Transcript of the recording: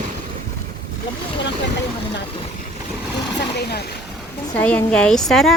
Alam mo, walang kwenta yung ano natin. Yung Sunday natin. So, ayan guys, tara.